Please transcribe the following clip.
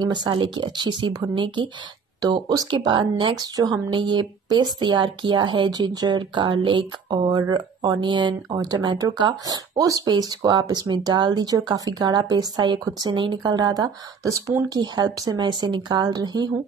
मसाले की अच्छी सी भुनने की। तो उसके बाद नेक्स्ट जो हमने ये पेस्ट तैयार किया है जिंजर, गार्लिक और ऑनियन और टमाटो का, उस पेस्ट को आप इसमें डाल दीजिए। और काफ़ी गाढ़ा पेस्ट था, ये खुद से नहीं निकल रहा था, तो स्पून की हेल्प से मैं इसे निकाल रही हूँ।